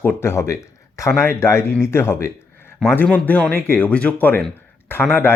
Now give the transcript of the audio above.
করতে হবে, থানায় ডায়েরি নিতে হবে। মাঝে মধ্যে অনেকে অভিযোগ করেন থানা।